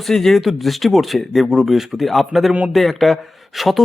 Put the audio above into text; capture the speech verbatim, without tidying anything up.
যেহেতু দৃষ্টি পড়ছে দেবগুরু বৃহস্পতি, আপনাদের মধ্যে একটা শত।